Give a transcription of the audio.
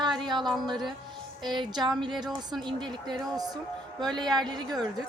Tarihi alanları, camileri olsun, indelikleri olsun böyle yerleri gördük.